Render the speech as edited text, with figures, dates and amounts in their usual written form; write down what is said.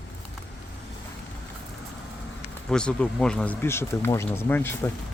Висоту можна збільшити, можна зменшити.